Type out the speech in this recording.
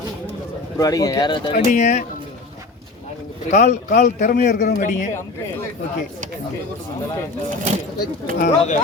Bro அடிங்க, யாராவது. அடிங்க. கால் கால் திறமையாக இருக்கிறவங்க அடிங்க. ஓகே. ஆ.